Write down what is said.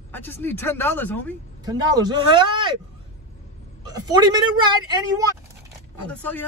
I just need $10, homie. $10. Hey! A 40-minute ride, anyone? Oh, that's all you